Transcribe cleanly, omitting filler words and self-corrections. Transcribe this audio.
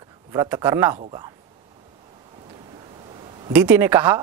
व्रत करना होगा। दिति ने कहा,